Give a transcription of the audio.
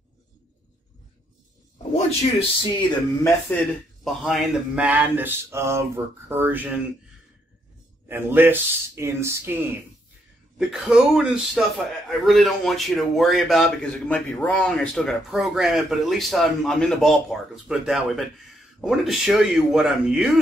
I want you to see the method behind the madness of recursion and lists in Scheme. The code and stuff I really don't want you to worry about because it might be wrong. I still got to program it, but at least I'm in the ballpark. Let's put it that way. But I wanted to show you what I'm using.